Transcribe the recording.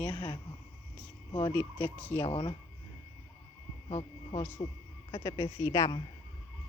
เนี่ยค่ะ พอดิบจะเขียวเนาะ พอสุกก็จะเป็นสีดำ